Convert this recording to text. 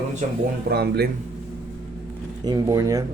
Meron siyang bone problem. Inborn yan.